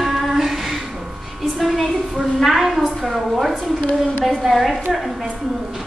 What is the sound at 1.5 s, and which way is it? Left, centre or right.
A woman's voice, centre.